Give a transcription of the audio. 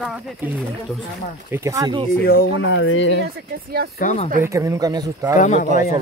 Y entonces, es que así dice. Y yo una vez. Fíjese que sí asusta. Cama. Pero es que a mí nunca me asustaron. Cama, vaya.